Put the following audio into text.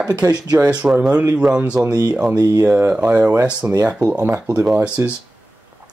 Application JSRoam only runs on the iOS, on Apple devices.